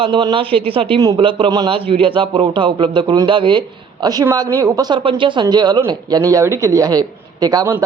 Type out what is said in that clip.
बांधवांना शेतीसाठी मुबलक प्रमाणात युरियाचा पुरवठा उपलब्ध करून द्यावे, अशी मागणी उपसरपंच संजय अलोने यांनी यावेळी केली आहे. ते काय म्हणतात?